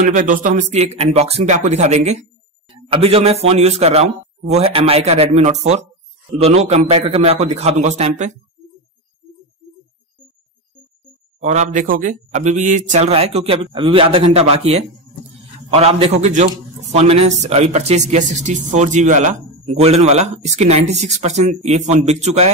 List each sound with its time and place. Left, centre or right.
0.0 s speech: right
11.4 s speech: right